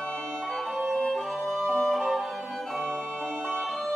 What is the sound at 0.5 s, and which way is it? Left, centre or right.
Organ, centre.